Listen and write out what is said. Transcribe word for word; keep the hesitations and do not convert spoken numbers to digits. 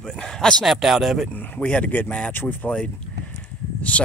But I snapped out of it, and we had a good match. We've played.